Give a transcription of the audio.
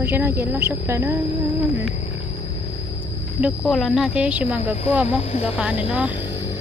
Cho nó chỉ lo sắp rồi nó được cô là nó thế chỉ bằng cái cô mà cái khoản này nó.